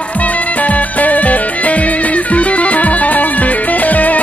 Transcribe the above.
(no speech)